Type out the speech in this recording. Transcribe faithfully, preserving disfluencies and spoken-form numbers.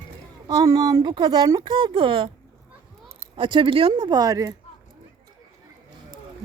Aman bu kadar mı kaldı? Açabiliyor musun bari?